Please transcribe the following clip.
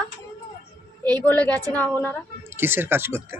এই বলে গেছে না ওনারা। কিসের কাজ করতেন?